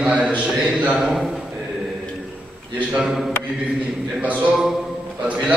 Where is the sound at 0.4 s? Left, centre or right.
Centre.